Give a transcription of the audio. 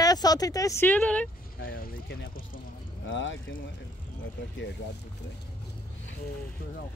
É, solta o intestino, né? É, eu que nem acostumado. Ah, aqui não é traquejado do trem. Ô, Cruzão.